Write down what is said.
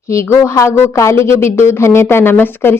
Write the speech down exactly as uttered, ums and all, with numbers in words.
ಹೀಗೋ ಹಾಗೂ ಕಾಲಿಗೆ ಬಿದ್ದು ಧನ್ಯತಾ ನಮಸ್ಕರಿಸಿ.